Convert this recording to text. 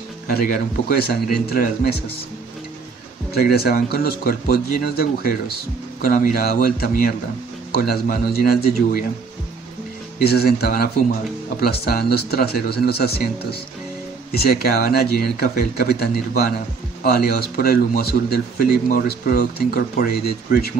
A regar un poco de sangre entre las mesas. Regresaban con los cuerpos llenos de agujeros, con la mirada vuelta a mierda, con las manos llenas de lluvia, y se sentaban a fumar, aplastaban los traseros en los asientos, y se quedaban allí en el café del Capitán Nirvana, baleados por el humo azul del Philip Morris Product Incorporated Richmond.